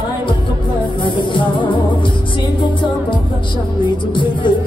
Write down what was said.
มันก็เพลิดกลายเป็นเขา เสียงของเธอบอกรักฉันในทุกคืนตื่น